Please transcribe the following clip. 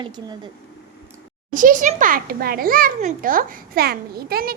കളിക്കുന്നത്. ശേഷം പാട്ടുപാടലായിരുന്നു കേട്ടോ. ഫാമിലി തന്നെ.